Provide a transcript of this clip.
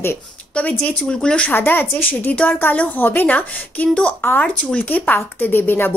তবে যে চুলগুলো সাদা আছে সেটি তো আর কালো হবে না, কিন্তু আর চুলকে পাকতে দেবে না।